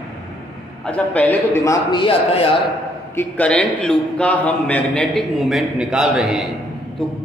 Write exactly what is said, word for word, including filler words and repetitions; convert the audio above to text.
अच्छा, पहले तो दिमाग में ये आता है यार कि करंट लूप का हम मैग्नेटिक मोमेंट निकाल रहे हैं तो।